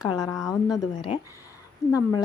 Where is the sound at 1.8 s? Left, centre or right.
Centre.